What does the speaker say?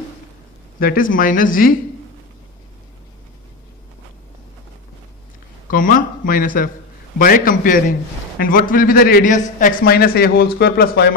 That is minus g comma minus f, by comparing. And what will be the radius? X minus a whole square plus y.